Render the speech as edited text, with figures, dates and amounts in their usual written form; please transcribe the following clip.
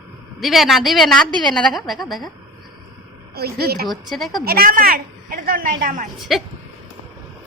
দিবে না, দিবে না, আর দিবে না। দেখা দেখা দেখা। ওই যে এটা। ধরছে, দেখো। ধরছে। এটা আমার, এটা তোর না, এটা আমার।